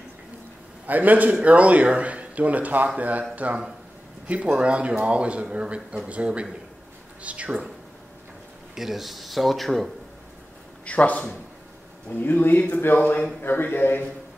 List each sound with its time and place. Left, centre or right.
0.8 s a man's voice: right
8.7 s speech: centre
10.9 s a man's voice: left
12.1 s a man's voice: left